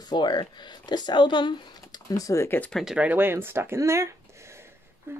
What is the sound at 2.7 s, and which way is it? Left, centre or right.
Speech, centre.